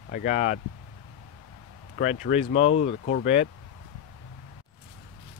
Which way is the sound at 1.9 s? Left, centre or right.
Centre.